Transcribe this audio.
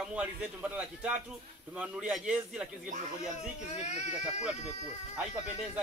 Alizeti tumepata 300,000, tumewanunulia jezi, lakini zingine tumekodia mziki, zingine tumepika chakula, tumekula. Haitapendeza.